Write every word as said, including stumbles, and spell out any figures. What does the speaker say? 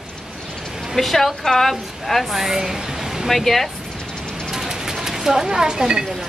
Michelle Cobb as my guest. So, ano oras tayo magla?